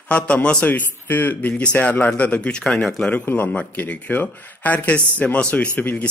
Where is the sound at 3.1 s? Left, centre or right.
Left.